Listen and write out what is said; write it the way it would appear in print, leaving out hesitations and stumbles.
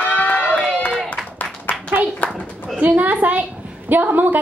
はい、17歳、両浜もか。